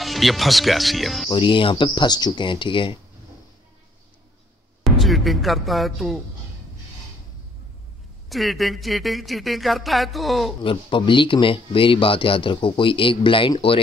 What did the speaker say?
ये फंस गया सीएम। और ये यहाँ पे फंस चुके हैं, ठीक है। चीटिंग करता है तू, cheating cheating cheating करता है तू। अगर पब्लिक में मेरी बात याद रखो, कोई एक ब्लाइंड और